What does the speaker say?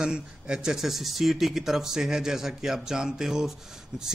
HSSC CET की तरफ से है। जैसा कि आप जानते हो,